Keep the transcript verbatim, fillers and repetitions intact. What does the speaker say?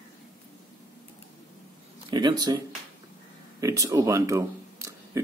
You can see it's Ubuntu. You